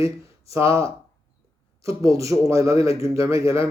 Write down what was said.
Saha futbol dışı olaylarıyla gündeme gelen.